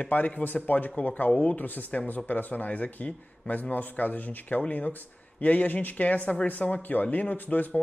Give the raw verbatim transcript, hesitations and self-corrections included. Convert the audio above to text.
Repare que você pode colocar outros sistemas operacionais aqui, mas no nosso caso a gente quer o Linux. E aí a gente quer essa versão aqui, ó, Linux dois.